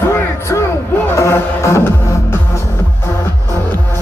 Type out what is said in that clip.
3, 2, 1.